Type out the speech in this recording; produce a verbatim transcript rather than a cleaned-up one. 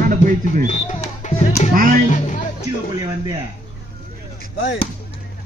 போயிடுச்சு. பாய். வந்து.